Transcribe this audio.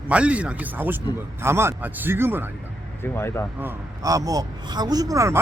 말리진 않겠어, 하고 싶은 건. 다만 아, 지금은 아니다. 지금 아니다. 아, 뭐 하고 싶은 말.